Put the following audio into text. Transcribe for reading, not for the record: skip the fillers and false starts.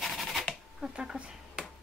Вот так вот.